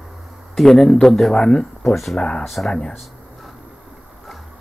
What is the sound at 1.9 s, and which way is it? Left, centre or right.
Speech, centre.